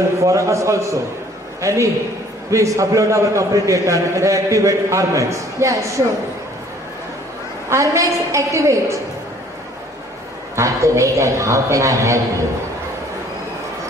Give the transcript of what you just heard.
For us also. Annie, please upload our complete data and activate RMAX. Yeah, sure. RMAX activate. Activated, how can I help you?